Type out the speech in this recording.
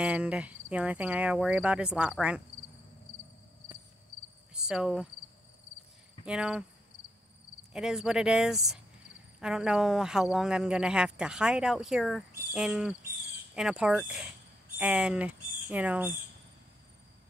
And the only thing I gotta worry about is lot rent. So, you know, it is what it is. I don't know how long I'm gonna have to hide out here in a park and, you know,